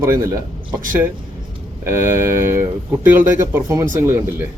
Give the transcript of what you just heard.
പറയുന്നില്ല, പക്ഷേ കുട്ടികളുടെയൊക്കെ പെർഫോമൻസ് നിങ്ങൾ കണ്ടില്ലേ?